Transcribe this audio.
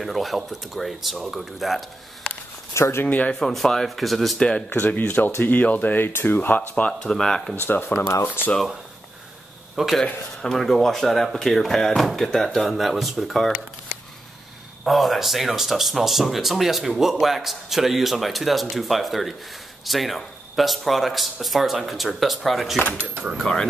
And it'll help with the grade, so I'll go do that. Charging the iPhone 5 because it is dead, because I've used LTE all day to hotspot to the Mac and stuff when I'm out, so. Okay, I'm gonna go wash that applicator pad, get that done. That was for the car. Oh, that Zaino stuff smells so good. Somebody asked me, what wax should I use on my 2002 530? Zaino, best products, as far as I'm concerned, best products you can get for a car.